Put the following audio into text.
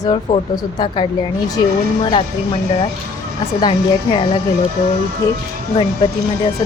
जवळ फोटोसुद्धा काढले आणि जेवून मग रात्री मंडळात असं दांडिया खेळायला गेलो होतो. इथे गणपतीमध्ये असं.